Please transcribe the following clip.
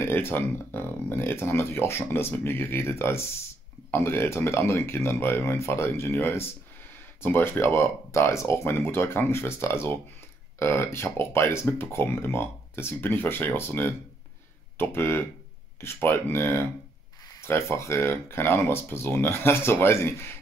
Eltern haben natürlich auch schon anders mit mir geredet als andere Eltern mit anderen Kindern, weil mein Vater Ingenieur ist zum Beispiel, aber da ist auch meine Mutter Krankenschwester. Also ich habe auch beides mitbekommen immer. Deswegen bin ich wahrscheinlich auch so eine doppelgespaltene, dreifache, keine Ahnung was Person, ne? Also weiß ich nicht.